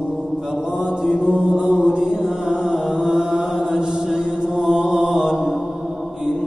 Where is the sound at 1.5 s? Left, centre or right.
Centre.